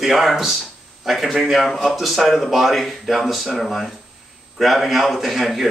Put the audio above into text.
The arms, I can bring the arm up the side of the body, down the center line, grabbing out with the hand here.